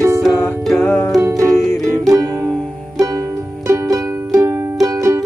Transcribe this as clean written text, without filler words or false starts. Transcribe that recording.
Pisahkan dirimu.